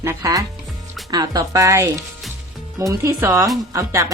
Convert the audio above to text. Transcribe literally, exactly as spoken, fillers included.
นะคะ อ้าวต่อไป มุมที่สองเอาจับ